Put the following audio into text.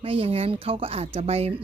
ไม่อย่างนั้นเขาก็อาจจะใบ